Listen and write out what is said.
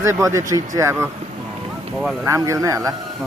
चाहिँ birthday treat चाहिँ अब नामगेलमै होला।